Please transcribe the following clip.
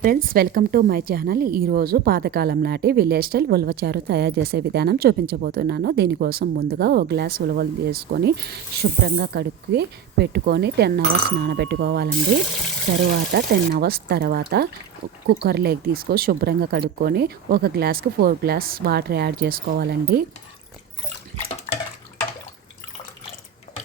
Friends, welcome to my channel. ఈరోజు పాతకాలం నాటి విలేజ్ స్టైల్ ఉలవచారు తయారు చేసే విధానం చూపించబోతున్నాను. దీనికోసం ముందుగా ఒక గ్లాస్ ఉలవలు తీసుకొని శుభ్రంగా కడుక్కి పెట్టుకొని 10 అవర్స్ నానబెట్టుకోవాలండి. తరువాత 10 అవర్స్ తర్వాత కుక్కర్లోకి తీసుకొని శుభ్రంగా కడుక్కొని ఒక గ్లాస్కి 4 glass water add చేసుకోవాలండి.